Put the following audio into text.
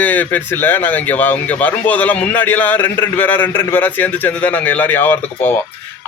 பெருசு இல்லை. நாங்கள் இங்கே வரும்போதெல்லாம் முன்னாடியெல்லாம் ரெண்டு ரெண்டு பேராக ரெண்டு ரெண்டு பேராக சேர்ந்து சேர்ந்து தான் நாங்கள் எல்லாரும் வியாபாரத்துக்கு போவோம்.